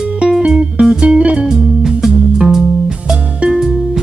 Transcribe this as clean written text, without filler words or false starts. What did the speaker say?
(no speech)